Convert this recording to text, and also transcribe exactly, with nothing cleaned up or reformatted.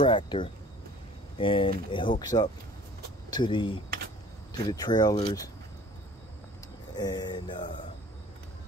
Tractor, and it hooks up to the to the trailers, and uh,